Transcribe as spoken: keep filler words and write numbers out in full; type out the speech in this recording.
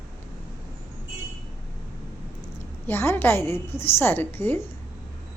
யாருடா இது புதுசாக இருக்குது?